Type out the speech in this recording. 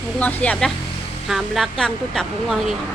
Pungoh siap dah. Ha, belakang tu tak pungoh lagi.